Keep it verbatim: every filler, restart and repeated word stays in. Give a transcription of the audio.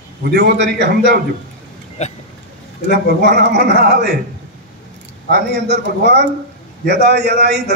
ભૂદેવો તરીકે સમજાવજો. એટલે ભગવાન આમાં ના આવે. આની અંદર ભગવાન યદા યદા.